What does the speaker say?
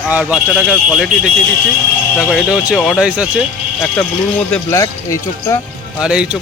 আর বাচ্চাটাকে কোয়ালিটি দেখিয়ে দিচ্ছি। দেখো, এটা হচ্ছে অডাইস আছে, একটা ব্লুর মধ্যে ব্ল্যাক এই চোখটা, আর এই চোখ।